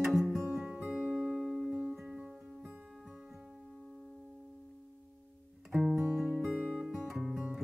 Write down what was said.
(no speech)